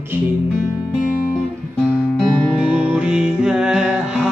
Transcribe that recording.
우리의.